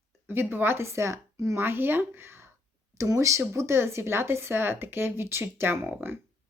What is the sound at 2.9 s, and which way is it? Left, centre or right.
Speech, right.